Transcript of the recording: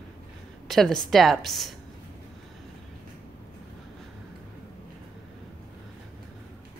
to the steps.